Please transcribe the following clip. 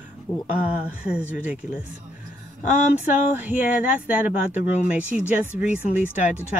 This is ridiculous. So yeah, that's that about the roommate. She just recently started to try.